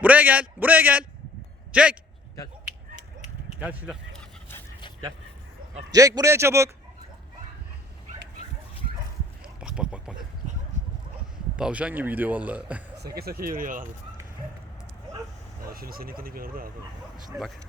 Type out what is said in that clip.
Buraya gel. Buraya gel. Jack. Gel. Gel Şila. Gel. Jack buraya çabuk. Bak bak bak bak. Tavşan gibi gidiyor vallahi. Seke seke yürüyor vallahi. Ya şimdi seninkini gördü abi. Şimdi bak.